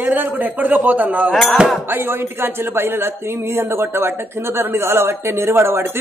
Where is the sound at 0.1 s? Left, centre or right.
Right.